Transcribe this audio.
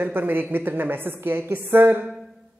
पर मेरे एक मित्र ने मैसेज किया है कि सर,